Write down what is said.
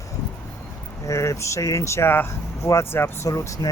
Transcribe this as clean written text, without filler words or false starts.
przejęcia władzy absolutnej.